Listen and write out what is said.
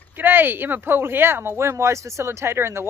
G'day, Emma Poole here. I'm a Wormwise facilitator in the